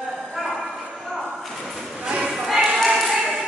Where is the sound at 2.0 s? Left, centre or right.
Right.